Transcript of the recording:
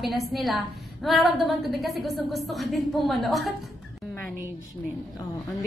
Happiness nila, nararamdaman ko din kasi gustong-gusto ko din pong manood. Management. Oh, on.